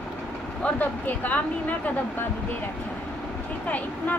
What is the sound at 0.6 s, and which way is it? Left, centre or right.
Speech, left.